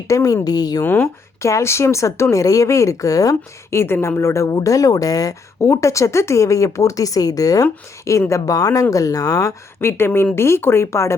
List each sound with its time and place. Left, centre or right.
0.1 s speech: left
0.4 s a woman's voice: left
0.9 s speech: left
1.4 s speech: left
3.7 s speech: left
4.2 s speech: left
5.5 s speech: left
8.3 s speech: left
9.8 s speech: left